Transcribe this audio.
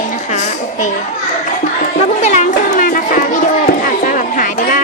นะคะ โอเค เราเพิ่งไปล้างเครื่องมานะคะ วิดีโอมันอาจจะแบบหายไปบ้าง